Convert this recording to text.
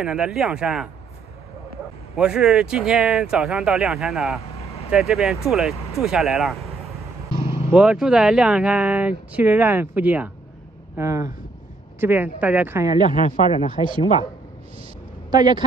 南的谅山啊，我是今天早上到谅山的啊，在这边住下来了。我住在谅山汽车站附近啊，这边大家看一下，谅山发展的还行吧。大家看。